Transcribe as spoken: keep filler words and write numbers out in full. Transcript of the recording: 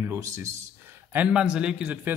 Lor six. Un man élèves qui se fait.